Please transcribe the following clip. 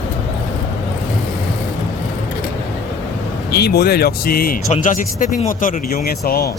이 모델 역시 전자식 stepping 모터를 이용해서